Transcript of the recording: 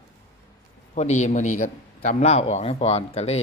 พอดีมื้อนี้ก็ตำลาวออกนะพ่อ ก็เลย